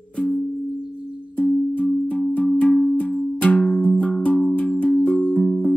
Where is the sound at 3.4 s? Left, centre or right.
Centre.